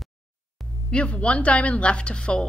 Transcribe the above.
You have one diamond left to fold.